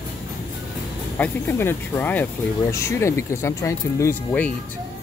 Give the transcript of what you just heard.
I think I'm gonna try a flavor. I shouldn't because I'm trying to lose weight.